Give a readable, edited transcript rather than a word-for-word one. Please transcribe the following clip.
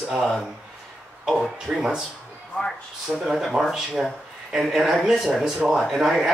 Over 3 months. March. Something like that, March, yeah. And I miss it a lot. And I